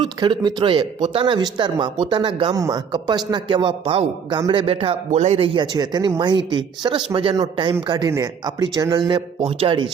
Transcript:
ખેડૂત મિત્રોએ પોતાના વિસ્તારમાં, પોતાના ગામમાં કપાસના કેવા ભાવ ગામડે બેઠા બોલાઈ રહ્યા છે તેની માહિતી સરસ મજાનો ટાઈમ કાઢીને આપણી ચેનલને પહોંચાડી.